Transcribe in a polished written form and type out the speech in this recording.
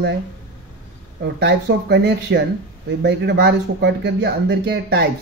है। और types of connection, तो ये ब्रैकेट बाहर इसको कट कर दिया, अंदर क्या है टाइप्स।